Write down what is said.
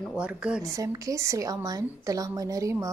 Warga SMK Sri Aman telah menerima.